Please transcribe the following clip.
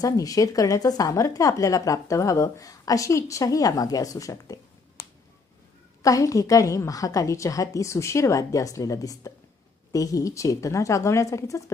निषेध करण्याचं सामर्थ्य आपल्याला प्राप्त व्हावं अशी इच्छाही यामागे असू शकते. काही ठिकाणी महाकालीच्या हाती सुशीर वाद्य असलेलं दिसतं, तेही चेतना जागवण्यासाठीच.